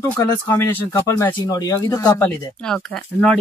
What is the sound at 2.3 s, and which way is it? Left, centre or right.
Speech, centre.